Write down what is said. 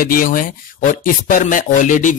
दिए हुए हैं और इस पर मैं ऑलरेडी।